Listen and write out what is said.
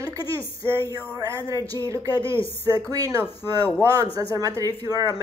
Look at this, your energy, look at this, Queen of Wands. Doesn't matter if you are a